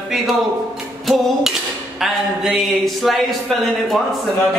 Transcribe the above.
Big old pool, and the slaves fell in it once, and I